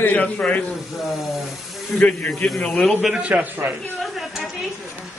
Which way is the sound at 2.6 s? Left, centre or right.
Centre.